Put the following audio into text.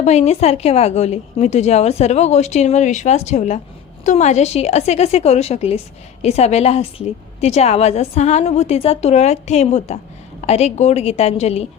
बहिणीसारखे वागवले. मी तुझ्यावर सर्व गोष्टींवर विश्वास ठेवला. तू माझ्याशी असे कसे करू शकलीस? इसाबेला हसली. तिच्या आवाजात सहानुभूतीचा तुरळक थेंब होता. अरे गोड गीतांजली.